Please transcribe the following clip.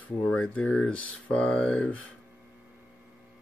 4 right there is 5.